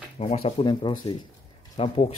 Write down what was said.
Vou mostrar por dentro pra vocês. Tá um pouco.